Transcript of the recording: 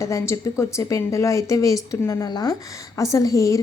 అని చెప్పి కొద్దిసేపు ఎండలో అయితే వేస్తున్నాను అలా. అసలు హెయిర్.